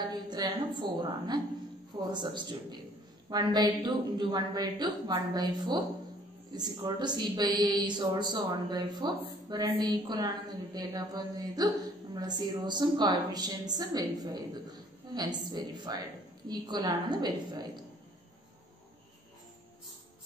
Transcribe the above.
എത്രയാണ്? 4 ആണ്. 4 സബ്സ്റ്റിറ്റ്യൂട്ട് ചെയ്തു. 1 by 2 into 1 by 2, 1 by 4 is equal to c by a is also 1 by 4. അപ്പോൾ രണ്ട് ഈക്വൽ ആണെന്ന് കിട്ടിയല്ലോ. അപ്പോൾ എന്ത് ചെയ്തു? നമ്മൾ സീറോസും കോഎഫിഷ്യൻസും വെരിഫൈ ചെയ്തു. Hence verified, equal ആണെന്ന് വെരിഫൈ ചെയ്തു.